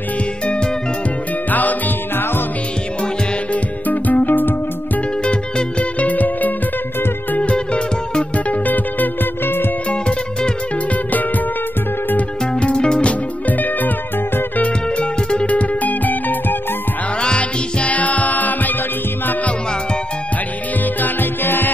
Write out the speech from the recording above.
Naomi, Naomi mũnyendi. Ndarora mbica ĩyo maithori makauma, ngaririkana.